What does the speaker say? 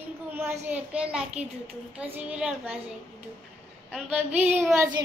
ટિંકુ માસીએ પહેલા કીધું હતું, પછી વિરલ માસીએ કીધું અને પછી બીજી માસી.